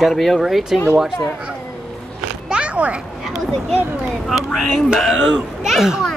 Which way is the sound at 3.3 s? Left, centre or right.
Centre.